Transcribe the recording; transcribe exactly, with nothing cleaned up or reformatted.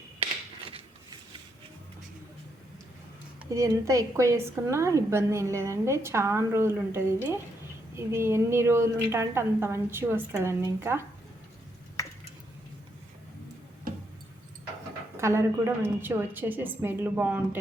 ఇది ఎంత ఎక్కువ చేసుకున్నా ఇబ్బంది ఏం లేదండి, చాలా రోజులు ఉంటుంది ఇది. ఇది ఎన్ని రోజులు ఉంటా అంటే అంత మంచిగా వస్తుందండి. ఇంకా కలర్ కూడా మంచిగా వచ్చేసి స్మెల్ బాగుంటుంది.